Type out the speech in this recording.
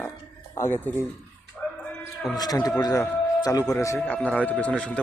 আগে থেকেই অনুষ্ঠানটি চালু করেছে, আপনারা হয়তো পেছনে শুনতে।